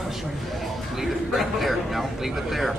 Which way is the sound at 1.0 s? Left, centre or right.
Centre.